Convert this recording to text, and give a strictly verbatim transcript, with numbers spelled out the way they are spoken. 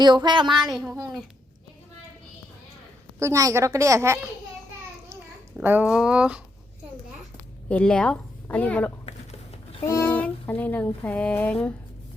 เดี๋ยวแพ้มานี่ห้องนี่ คือไงก็รกกระเดียแท้ แล้ว เห็นแล้ว อันนี้บ่ลูก อันนี้หนึ่งแผง